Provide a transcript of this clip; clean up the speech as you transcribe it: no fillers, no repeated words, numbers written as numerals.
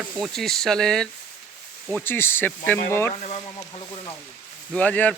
25 সালের 25 সেপ্টেম্বর 2000।